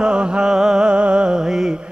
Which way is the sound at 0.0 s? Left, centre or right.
Right.